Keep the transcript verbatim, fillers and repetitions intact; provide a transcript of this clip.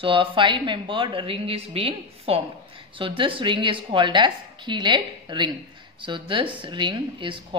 So a five-membered ring is being formed. So this ring is called as chelate ring. So this ring is called